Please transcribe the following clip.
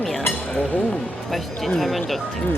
오호. 맛있지? 잘 만들었지?